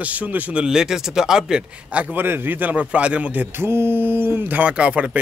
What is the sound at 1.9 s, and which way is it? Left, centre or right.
Speech, right.